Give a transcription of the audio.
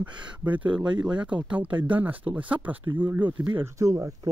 Bet lai atkal tautai danestu, lai saprastu, jo ļoti bieži cilvēki.